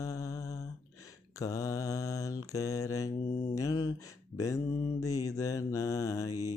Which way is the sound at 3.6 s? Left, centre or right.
Centre.